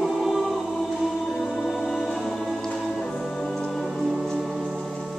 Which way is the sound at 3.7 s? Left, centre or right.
Centre.